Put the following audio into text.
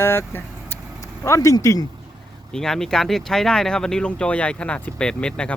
ก ร้อนจริงๆ มีงานมีการเรียกใช้ได้นะครับ วันนี้ลงจอใหญ่ขนาด 18 เมตรนะครับ